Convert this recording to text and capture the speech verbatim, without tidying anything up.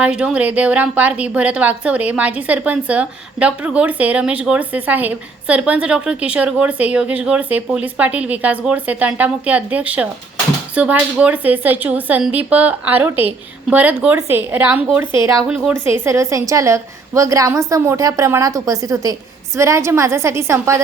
डोंगरे, देवराम पारधी, भरत वाघचौरे, माजी सरपंच डॉक्टर गोडसे, रमेश गोडसे साहेब, sarpanch doctor Kishore Godse, Yogesh Godse, police Patil विकास गोडसे, तंटामुक्ती अध्यक्ष सुभाष गोडसे, सचिव संदीप आरोटे, भरत गोडसे, राम गोडसे, राहुल गोडसे, सर्व संचालक व ग्रामस्थ मोठ्या प्रमाणात उपस्थित होते. स्वराज्य माझासाठी संपादक.